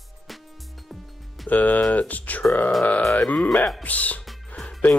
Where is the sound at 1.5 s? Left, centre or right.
Left.